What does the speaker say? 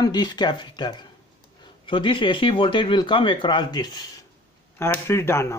This capacitor. So this AC voltage will come across this. I have switched on now.